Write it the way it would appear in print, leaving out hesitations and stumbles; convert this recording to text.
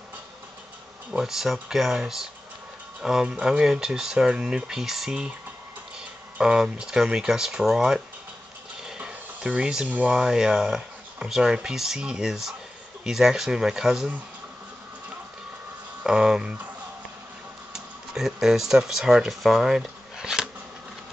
What's up, guys? I'm going to start a new PC. It's gonna be Gus Frerotte. The reason why I'm starting a PC is he's actually my cousin. And his stuff is hard to find.